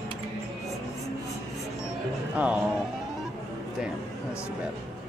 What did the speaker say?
Oh, damn, that's too bad.